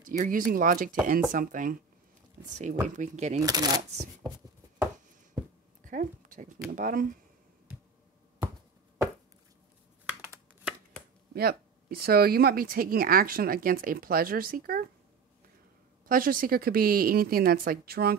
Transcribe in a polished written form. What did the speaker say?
You're using logic to end something. Let's see if we can get anything else. Okay, take it from the bottom. Yep. So you might be taking action against a pleasure seeker. Pleasure seeker could be anything that's like drunk.